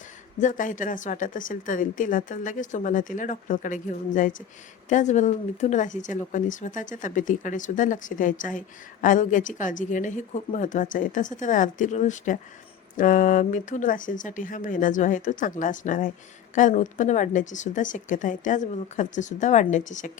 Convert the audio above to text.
जर काही त्रास वाटत असेल तरी तिला तर लगेच तुम्हाला तिला डॉक्टरकडे घेऊन जायचे. त्याचबरोबर मिथुन राशीच्या लोकांनी स्वतःच्या तब्येतीकडे सुद्धा लक्ष द्यायचं आहे. आरोग्याची काळजी घेणं हे खूप महत्त्वाचं आहे. तसं तर आर्थिकदृष्ट्या मिथुन राशींसाठी हा महिना जो आहे तो चांगला असणार आहे, कारण उत्पन्न वाढण्याची सुद्धा शक्यता आहे. त्याचबरोबर खर्चसुद्धा वाढण्याची शक्यता.